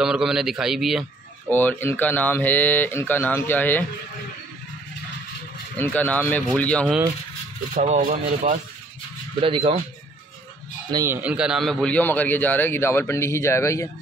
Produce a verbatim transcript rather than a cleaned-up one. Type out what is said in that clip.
Customer को मैंने दिखाई भी है। और इनका नाम है, इनका नाम क्या है, इनका नाम मैं भूल गया हूँ, लिखा हुआ होगा मेरे पास, बेटा दिखाऊँ, नहीं है, इनका नाम मैं भूल गया हूँ, मगर ये जा रहा है कि रावलपिंडी ही जाएगा ये।